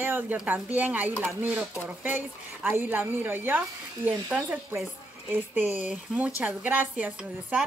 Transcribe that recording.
Yo también ahí la miro por Face, ahí la miro yo. Y entonces pues muchas gracias, Sara.